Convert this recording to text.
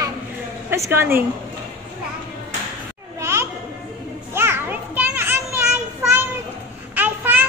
Who's calling? Red? Yeah, it's gonna end me. I found.